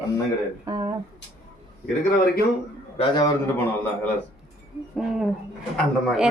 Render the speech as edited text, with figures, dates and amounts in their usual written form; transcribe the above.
ஒன்றும் கிடையாது. இருக்கிற வரைக்கும் ராஜாவா இருந்துட்டு போனோம், அவ்வளவுதான். அந்த மாதிரி.